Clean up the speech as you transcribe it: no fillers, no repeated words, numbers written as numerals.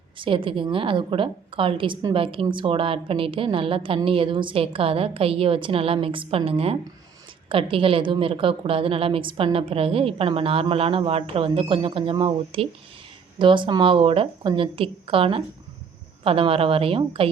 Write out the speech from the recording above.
சேர்த்துக்குங்க. அது கூட 1/4 teaspoon baking soda add பண்ணிவிட்டு நல்லா தண்ணி எதுவும் சேர்க்காத கையை வச்சு நல்லா மிக்ஸ் பண்ணுங்கள். கட்டிகள் எதுவும் இருக்கக்கூடாது. நல்லா மிக்ஸ் பண்ண பிறகு இப்போ நம்ம நார்மலான வாட்டரை வந்து கொஞ்சம் கொஞ்சமாக ஊற்றி தோசை மாவோட கொஞ்சம் திக்கான பதம் வர வரையும்.